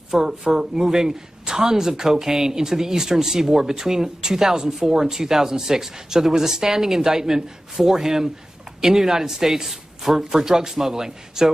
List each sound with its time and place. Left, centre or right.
0.1 s speech: centre